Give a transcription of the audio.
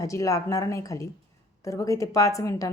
भाजी लागणार नाही खाली. तर बघा इथे 5 मिनिटां.